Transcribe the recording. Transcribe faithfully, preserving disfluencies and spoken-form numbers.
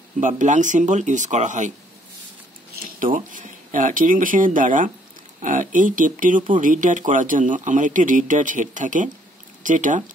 বা blank symbol use করা হয়। তো টিউরিং মেশিনের দ্বারা এই টেপটির উপর রিড রাইট করার জন্য আমার একটি read write head থাকে, যেটা।